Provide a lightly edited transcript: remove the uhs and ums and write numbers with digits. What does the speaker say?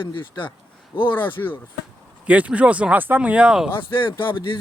Şimdi işte uğraşıyoruz. Geçmiş olsun, hasta mı ya? Hastayım tabii.